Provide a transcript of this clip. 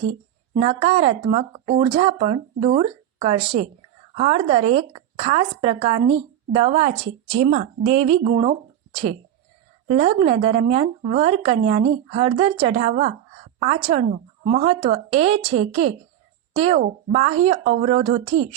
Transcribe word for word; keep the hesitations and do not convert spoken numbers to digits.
નકારાત્મક ઉર્જા પણ દૂર કરશે. હળદર એક ખાસ પ્રકારની દવા છે જેમાં દૈવી ગુણો છે. લગ્ન દરમિયાન વર કન્યાને હળદર ચઢાવવા પાછળનું મહત્વ એ છે કે તેઓ બાહ્ય અવરોધોથી.